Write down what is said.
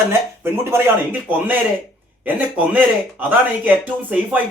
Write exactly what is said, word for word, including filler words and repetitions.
തന്നെ പെൺകുട്ടി പറയാണ്, എങ്കിൽ കൊന്നേരെ, എന്നെ കൊന്നേരെ, അതാണ് എനിക്ക് ഏറ്റവും സേഫ് ആയിട്ട്.